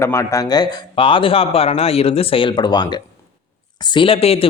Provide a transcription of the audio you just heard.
மாட்டாங்க. பாதுகாப்பு அரணாக இருந்து செயல்படுவாங்க. சில பேர்த்து.